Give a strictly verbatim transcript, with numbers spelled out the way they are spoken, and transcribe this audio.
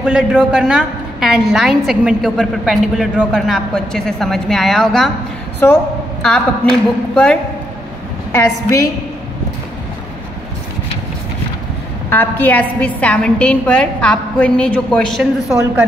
Draw करना and line segment के ऊपर परपेंडिकुलर ड्रॉ करना आपको अच्छे से समझ में आया होगा। सो, आप अपनी बुक पर एस बी आपकी S B seventeen पर आपको इन्हें जो क्वेश्चन सॉल्व करने।